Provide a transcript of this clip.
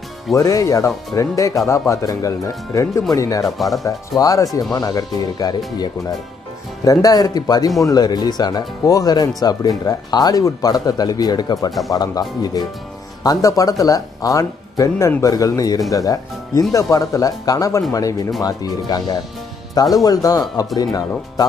ஒரே இடம் ரெண்டே கதாபாத்திரங்கள்னு 2 மணி நேர படத்தை சுவாரஸ்யமாக நகர்த்தி இருக்காரு இயக்குனர். 2013 ரிலீஸ் ஆன கோஹரன்ஸ் அப்படின்ற ஹாலிவுட் படத்தை தழுவி எடுக்கப்பட்ட படம் தான் இது. அந்த படத்தில் ஆண் பெண் நண்பர்கள்னு இருந்ததை இந்த படத்தில் கணவன் மனைவின்னு மாற்றி இருக்காங்க. தழுவல் தான் அப்படின்னாலும்.